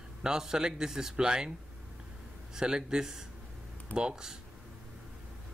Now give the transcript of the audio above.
Now select this spline, select this box.